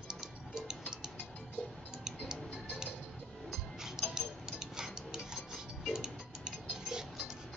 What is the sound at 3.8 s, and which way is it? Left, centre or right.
Tick-tock, centre.